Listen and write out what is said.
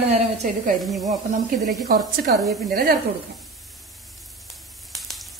നേരം വെച്ചാൽ ഇത് കരിഞ്ഞു പോകും. അപ്പം നമുക്കിതിലേക്ക് കുറച്ച് കറിവേപ്പിന്റെ ഇല ചേർത്ത് കൊടുക്കാം.